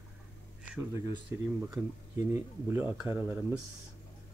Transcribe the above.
Şurada göstereyim. Bakın yeni Blue Akaralarımız.